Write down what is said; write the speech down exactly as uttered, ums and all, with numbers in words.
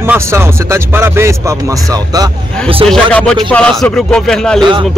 Marçal, você tá de parabéns, Pablo Marçal, tá? Você é um A gente acabou de falar sobre o governalismo. Tá?